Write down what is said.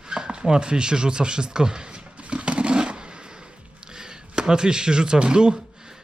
Łatwiej się rzuca wszystko. Łatwiej się rzuca w dół.